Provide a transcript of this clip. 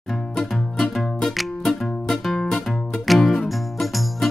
(no speech)